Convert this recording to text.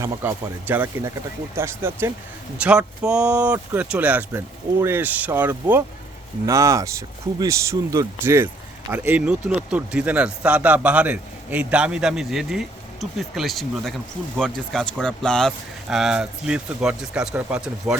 ধামাকা অফারে। যারা কেনাকাটা করতে আসতে যাচ্ছেন ঝটপট করে চলে আসবেন। ওরে সর্বনাশ, খুবই সুন্দর ড্রেস। আর এই নতুনত্ব ডিজাইনার সাদা বাহারের এই দামি দামি ready two piece কালেকশনগুলো দেখেন, ফুল গর্জেস কাজ করা, plus sleeves gorgeous কাজ করা পাচ্ছেন। বডি।